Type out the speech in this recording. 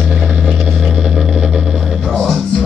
Prova.